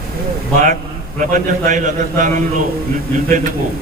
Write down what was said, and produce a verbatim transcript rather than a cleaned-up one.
భారత్ ప్రపంచ స్థాయిలో అగ్రస్థానంలో ని- నిలిపేందుకు.